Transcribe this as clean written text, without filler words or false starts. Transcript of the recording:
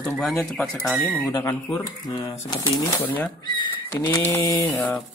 Pertumbuhannya cepat sekali menggunakan fur. Nah, seperti ini furnya. Ini.